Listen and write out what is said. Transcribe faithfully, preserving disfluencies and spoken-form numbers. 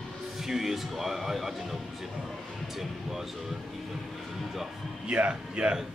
A few years ago, I, I, I didn't know who Zippy and Tim was, or even even you, Joff. Yeah, yeah. Right?